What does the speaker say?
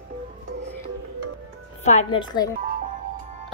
5 minutes later.